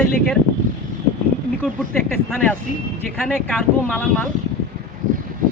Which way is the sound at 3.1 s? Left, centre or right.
Centre.